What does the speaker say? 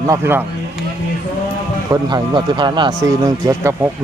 เนาะพี่น้อง เพิ่นให้งวดที่ผ่านมา 417 กับ